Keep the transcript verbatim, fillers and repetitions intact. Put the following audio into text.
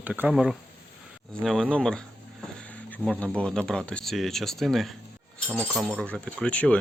Камеру. Зняли номер, щоб можна було добрати з цієї частини. Саму камеру вже підключили.